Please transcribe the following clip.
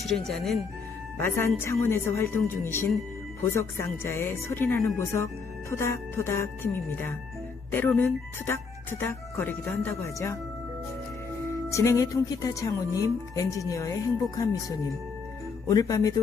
출연자는 마산 창원에서 활동 중이신 보석상자의 소리나는 보석 토닥토닥 팀입니다. 때로는 투닥투닥 거리기도 한다고 하죠. 진행의 통기타 창호님, 엔지니어의 행복한 미소님, 오늘 밤에도.